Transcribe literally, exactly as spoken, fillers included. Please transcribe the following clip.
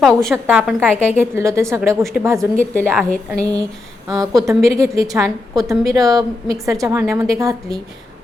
पाहू शकता आपण काय काय घेतलेलं ते सगळ्या गोष्टी भाजून घेतलेल्या आहेत. आणि कोथिंबीर घेतली छान, कोथिंबीर मिक्सरच्या भांड्यामध्ये घातली.